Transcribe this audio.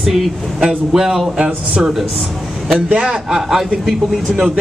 As well as service. And that, I think people need to know.